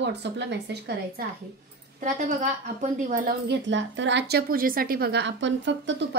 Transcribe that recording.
व्हॉट्सअपला मेसेज करायचा आहे. तर आता बघा आपण दिवा लावून घेतला. तर आजच्या पूजेसाठी बघा आपण फक्त तुपा.